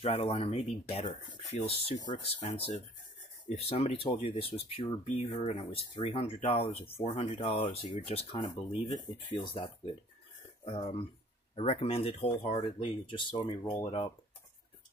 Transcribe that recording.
Stratoliner may be better. It feels super expensive. If somebody told you this was pure beaver and it was $300 or $400, you would just kind of believe it. It feels that good. I recommend it wholeheartedly. You just saw me roll it up.